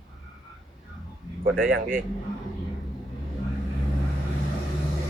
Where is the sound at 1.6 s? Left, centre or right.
Right.